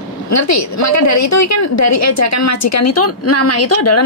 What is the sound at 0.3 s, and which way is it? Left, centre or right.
A woman's voice, left.